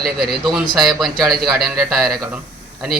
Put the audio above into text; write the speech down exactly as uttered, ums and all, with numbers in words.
आले घरी दोन साहेब आणि चाळीस गाड्यांना टायऱ्या काढून आणि.